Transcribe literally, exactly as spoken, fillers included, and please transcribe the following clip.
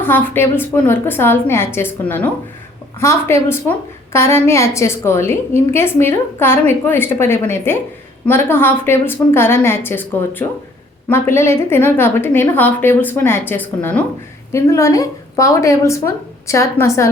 Half table spoon వరకు సాల్ట్ని add చేసుకున్నాను. Half table spoon కారాన్ని యాడ్ చేసుకోవాలి. ఇన్ కేస్ మీరు కారం ఎక్కువ ఇష్టపడే పని అయితే మరొక half table spoon కారాన్ని యాడ్ చేసుకోవచ్చు. మా పిల్లలు అయితే తినరు కాబట్టి నేను half table spoon add చేసుకున్నాను. ఇందులోనే పావు టేబుల్ స్పూన్ చాట్ మసాలా.